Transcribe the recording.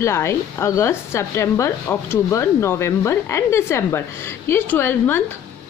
July, August, September, October, November and December. ये 12 month.